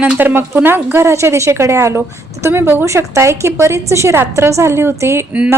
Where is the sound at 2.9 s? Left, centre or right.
Right.